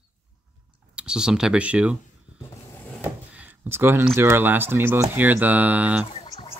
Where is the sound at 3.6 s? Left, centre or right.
Right.